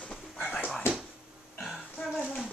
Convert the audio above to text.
Where am I going? Where am I going?